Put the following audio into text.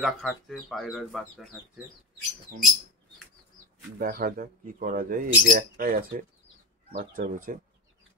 খাচ্ছে, পায়রার বাচ্চা খাচ্ছে। এখন দেখা যাক কি করা যায়। এই যে একটাই আছে বাচ্চা বেঁচে।